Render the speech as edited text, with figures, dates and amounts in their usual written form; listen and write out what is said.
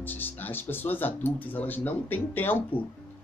Tá? As pessoas adultas, elas não têm tempo.